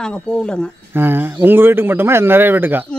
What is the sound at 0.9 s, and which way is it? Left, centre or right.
Speech, right.